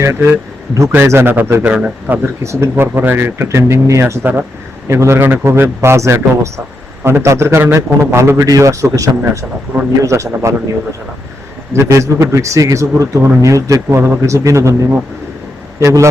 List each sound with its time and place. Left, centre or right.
0.0 s speech: right
1.6 s a man's voice: centre
2.4 s speech: right
4.2 s speech: right
4.9 s speech: right
8.4 s a man's voice: right
11.7 s a man's voice: right